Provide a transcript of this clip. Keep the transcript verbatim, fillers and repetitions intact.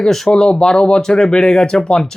ষোলো, বারো বছরে বেড়ে গেছে পঞ্চাশ।